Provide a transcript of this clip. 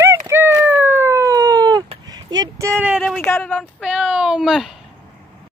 Good girl! You did it, and we got it on film.